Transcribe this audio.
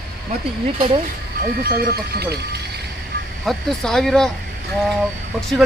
ಮತ್ತು ಈ ಕಡೆ 5,000 ಪಕ್ಷಿಗಳು, 10,000 ಪಕ್ಷಿಗಳು.